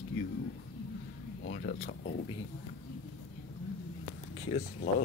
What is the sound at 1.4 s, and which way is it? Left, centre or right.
Speech, left.